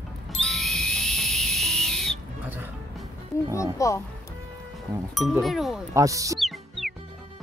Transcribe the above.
가자. 오빠. 힘들어? 힘들어. 아, 씨.